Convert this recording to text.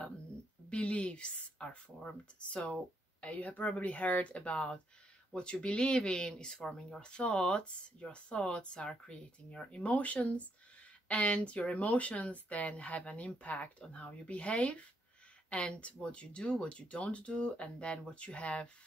beliefs are formed. So you have probably heard about what you believe in is forming your thoughts, your thoughts are creating your emotions, and your emotions then have an impact on how you behave and what you do, what you don't do, and then what you have.